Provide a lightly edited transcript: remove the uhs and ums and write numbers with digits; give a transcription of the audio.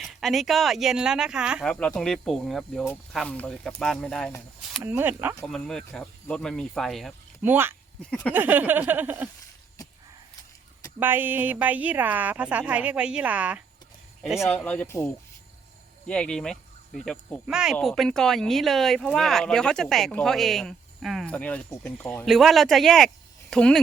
อันนี้ก็เย็นแล้วนะคะ ครับ เราต้องรีบปลูกนะครับ เดี๋ยวค่ำเราจะกลับบ้านไม่ได้นะครับ มันมืดเนาะ เพราะมันมืดครับ รถไม่มีไฟครับ มั่ว ใบยี่หราภาษาไทยเรียกใบยี่หรา อันนี้เราจะปลูกแยกดีไหมหรือจะปลูก ไม่ปลูกเป็นกออย่างนี้เลย เพราะว่าเดี๋ยวเขาจะแตกของเขาเอง ตอนนี้เราจะปลูกเป็นกอ หรือว่าเราจะแยกถุงหนึ่ง